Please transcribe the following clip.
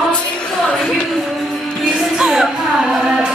For you, listen to your heart.